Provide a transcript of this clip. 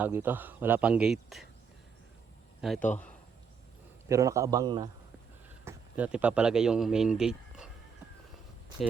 Dito, wala pang gate. Ito. Pero nakaabang na. Dito natin papalagay yung main gate.